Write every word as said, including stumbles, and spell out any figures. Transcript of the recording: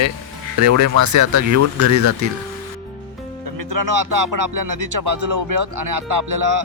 तर एवढे मासे आता घेऊन घरी जातील. तर मित्रांनो, आता आपण आपल्या नदीच्या बाजूला उभे आहोत आणि आता आपल्याला.